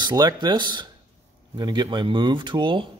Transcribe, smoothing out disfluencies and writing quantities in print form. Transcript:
Select this. I'm going to get my move tool.